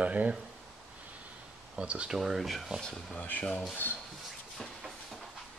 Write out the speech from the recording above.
Out here, lots of storage, lots of shelves.